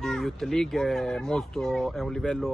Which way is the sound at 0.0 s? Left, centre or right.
Centre.